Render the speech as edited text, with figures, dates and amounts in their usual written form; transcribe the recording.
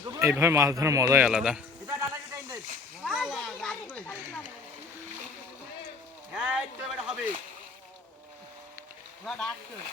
এইভাবে মাছ ধরার মজাই আলাদা। হ্যাঁ, হবে।